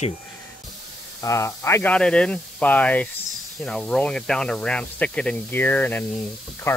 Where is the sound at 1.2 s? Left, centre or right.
Centre.